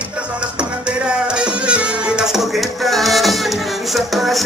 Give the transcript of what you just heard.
Son las parranderas y las coquetas, y son todas.